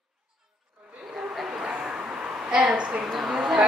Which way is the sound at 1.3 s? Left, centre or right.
Centre.